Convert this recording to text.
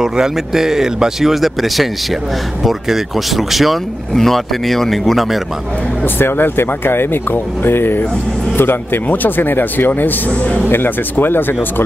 Realmente el vacío es de presencia, porque de construcción no ha tenido ninguna merma. Usted habla del tema académico. Durante muchas generaciones en las escuelas, en los